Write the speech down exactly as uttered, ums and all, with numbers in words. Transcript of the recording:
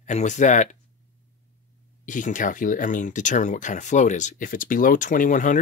And with that, he can calculate, I mean, determine what kind of flow it is. If it's below twenty-one hundred,